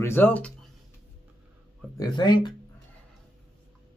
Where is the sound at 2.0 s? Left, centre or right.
Centre.